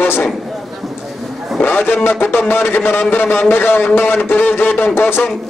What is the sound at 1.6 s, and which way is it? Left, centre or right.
A man's voice, left.